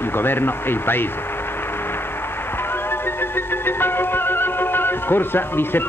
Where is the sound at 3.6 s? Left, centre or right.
Left.